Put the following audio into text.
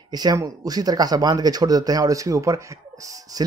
इसे हम उसी तरीका से बांध के छोड़ देते हैं और इसके ऊपर।